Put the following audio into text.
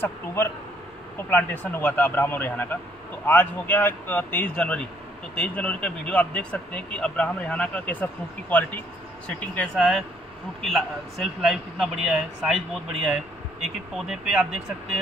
अक्टूबर को प्लांटेशन हुआ था अब्राहम और रेहाना का, तो आज हो गया 23 जनवरी। तो 23 जनवरी का वीडियो आप देख सकते हैं कि अब्राहम रेहाना का कैसा फ्रूट की क्वालिटी, सेटिंग कैसा है, फ्रूट की सेल्फ लाइफ कितना बढ़िया है, साइज़ बहुत बढ़िया है। एक एक पौधे पे आप देख सकते हैं।